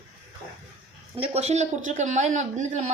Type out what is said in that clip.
இந்த கொஷினில் கொடுத்துருக்க மாதிரி நம்ம பின்னத்தில்.